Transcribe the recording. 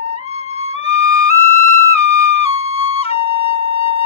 (no speech)